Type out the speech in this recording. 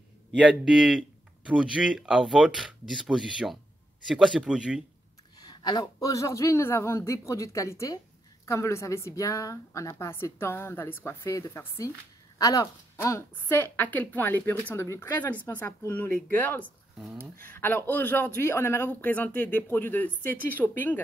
Il y a des produits à votre disposition. C'est quoi ces produits? Alors aujourd'hui, nous avons des produits de qualité. Comme vous le savez si bien, on n'a pas assez de temps d'aller se coiffer, de faire ci. Alors, on sait à quel point les perruques sont devenues très indispensables pour nous les girls. Alors aujourd'hui, on aimerait vous présenter des produits de Seti Shopping.